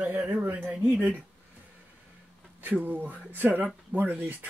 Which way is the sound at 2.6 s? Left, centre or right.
Right.